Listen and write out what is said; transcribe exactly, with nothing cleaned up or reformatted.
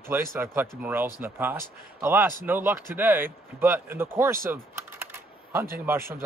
Place that I've collected morels in the past. Alas, no luck today, but in the course of hunting mushrooms,